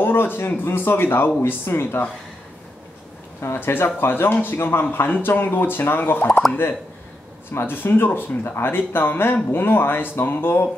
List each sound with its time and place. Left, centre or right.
0.0 s speech: left
3.3 s speech: left
7.5 s speech: left